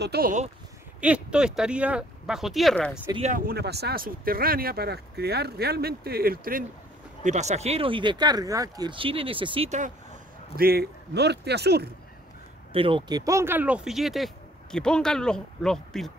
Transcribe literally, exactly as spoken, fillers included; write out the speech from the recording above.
Todo esto estaría bajo tierra, sería una pasada subterránea para crear realmente el tren de pasajeros y de carga que el Chile necesita de norte a sur. Pero que pongan los billetes, que pongan los, los